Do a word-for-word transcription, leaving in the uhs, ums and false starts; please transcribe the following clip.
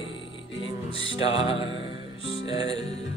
Star says.